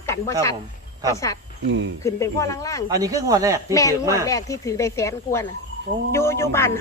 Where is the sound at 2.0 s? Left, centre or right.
Centre.